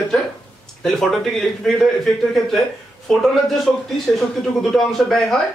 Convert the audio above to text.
তাহলে ফটোইলেকট্রিক ইফেক্টের ক্ষেত্রে ফোটনের যে শক্তি, সেই শক্তিটুকু দুটো অংশে ব্যয় হয়।